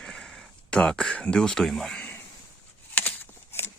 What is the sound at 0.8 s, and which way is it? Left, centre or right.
Speech, centre.